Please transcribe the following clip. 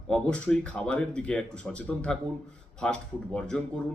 অবশ্যই খাবারের দিকে একটু সচেতন থাকুন, ফাস্ট ফুড বর্জন করুন।